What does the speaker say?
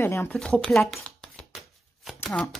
Elle est un peu trop plate. Hein.